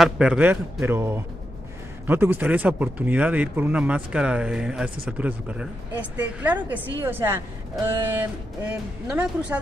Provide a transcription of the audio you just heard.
Perder, pero ¿no te gustaría esa oportunidad de ir por una máscara a estas alturas de tu carrera? Claro que sí, o sea, no me ha cruzado.